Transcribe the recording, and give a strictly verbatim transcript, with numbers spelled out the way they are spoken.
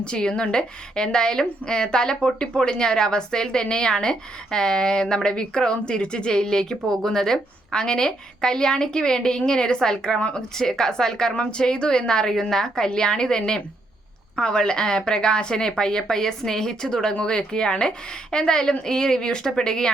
ചെയ്യുന്നുണ്ട്. എന്തായാലും തല പൊട്ടിപ്പൊളിഞ്ഞ ഒരവസ്ഥയിൽ തന്നെയാണ് നമ്മുടെ വിക്രവും തിരിച്ച് ജയിലിലേക്ക് പോകുന്നത്. അങ്ങനെ കല്യാണിക്ക് വേണ്ടി ഇങ്ങനെ ഒരു സൽക്രമം സൽക്കർമ്മം ചെയ്തു എന്നറിയുന്ന കല്യാണി തന്നെ അവൾ പ്രകാശനെ പയ്യെ പയ്യെ സ്നേഹിച്ചു തുടങ്ങുകയൊക്കെയാണ്. എന്തായാലും ഈ റിവ്യൂ ഇഷ്ടപ്പെടുകയാണ്.